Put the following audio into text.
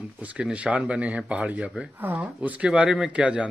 उसके निशान बने हैं पहाड़िया पे, हाँ। उसके बारे में क्या जानते?